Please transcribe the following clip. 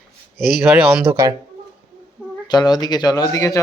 এই ঘরে অন্ধকার। চলো ওদিকে, চলো ওদিকে, চলো।